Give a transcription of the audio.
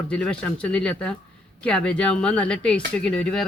Original വിഷാംശമൊന്നും ഇല്ലാത്ത cabbage ആകുമ്പോൾ നല്ല ടേസ്റ്റൊക്കെ ഉണ്ട്. ഒരു